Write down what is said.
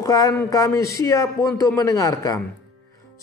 Tuhan, kami siap untuk mendengarkan.